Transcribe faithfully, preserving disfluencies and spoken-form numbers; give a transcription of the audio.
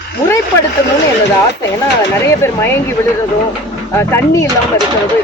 முறைப்படுத்தணும்னு என்னோட ஆசை. ஏன்னா நிறைய பேர் மயங்கி விழுறதும், அஹ், தண்ணி இல்லாம இருக்கிறதும்.